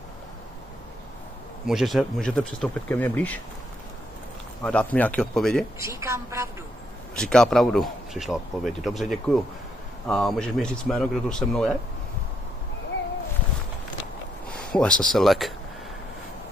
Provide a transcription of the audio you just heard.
Můžete přistoupit ke mně blíž? A dát mi nějaké odpovědi? Říkám pravdu. Říká pravdu, přišla odpověď. Dobře, děkuju. A můžeš mi říct jméno, kdo tu se mnou je? Se lek.